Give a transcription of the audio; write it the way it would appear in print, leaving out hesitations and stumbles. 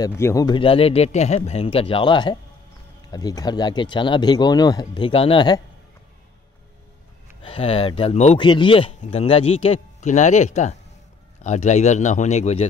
अब गेहूं भी डाले देते हैं, भयंकर जाड़ा है। अभी घर जाके चना भिगाना है डलमऊ के लिए गंगा जी के किनारे का, और ड्राइवर ना होने की वजह।